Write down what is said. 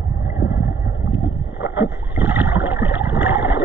(no speech)